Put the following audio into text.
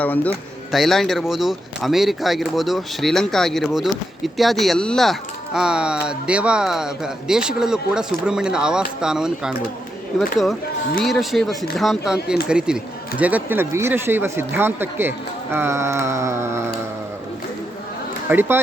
ಒಂದು ಥೈಲ್ಯಾಂಡ್ ಇರ್ಬೋದು, ಅಮೇರಿಕಾ ಆಗಿರ್ಬೋದು, ಶ್ರೀಲಂಕಾ ಆಗಿರ್ಬೋದು, ಇತ್ಯಾದಿ ಎಲ್ಲ ದೇಶಗಳಲ್ಲೂ ಕೂಡ ಸುಬ್ರಹ್ಮಣ್ಯನ ಆವಾಸಸ್ಥಾನವನ್ನು ಕಾಣ್ಬೋದು. ಇವತ್ತು ವೀರಶೈವ ಸಿದ್ಧಾಂತ ಅಂತ ಏನು ಕರಿತೀವಿ, ಜಗತ್ತಿನ ವೀರಶೈವ ಸಿದ್ಧಾಂತಕ್ಕೆ ಅಡಿಪಾಯ.